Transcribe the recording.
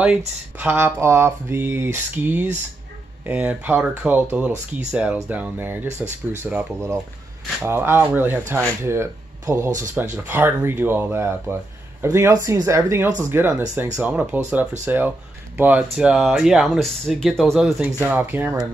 Might pop off the skis and powder coat the little ski saddles down there just to spruce it up a little. I don't really have time to pull the whole suspension apart and redo all that, but everything else is good on this thing, so I'm going to post it up for sale. But yeah, I'm going to get those other things done off camera, and